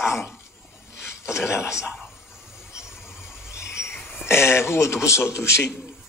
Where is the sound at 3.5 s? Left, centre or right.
Left.